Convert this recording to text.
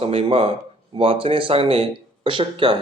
महिमा वाचणे सांगणे अशक्य आहे.